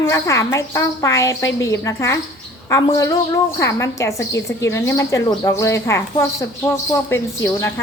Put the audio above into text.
แล้วค่ะ ไม่ต้องไปบีบนะคะ เอามือลูบๆค่ะ มันจะสะกิดสะกิดอันนี้มันจะหลุดออกเลยค่ะ พวกเป็นสิวนะคะ